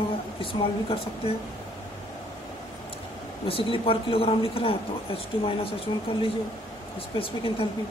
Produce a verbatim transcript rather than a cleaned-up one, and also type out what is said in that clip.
होगा स्मॉल भी कर सकते हैं। बेसिकली पर किलोग्राम लिख रहे हैं तो H two minus H one कर लीजिए स्पेसिफिक एंथैल्पी।